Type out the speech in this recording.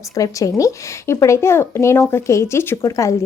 Subscribe చేయండి. ఇప్పుడైతే నేను 1 కేజీ చిక్కుడుకాయలు.